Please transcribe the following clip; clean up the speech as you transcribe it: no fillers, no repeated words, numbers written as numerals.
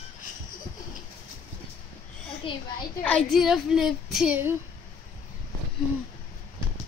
Okay, my turn. I did a flip too.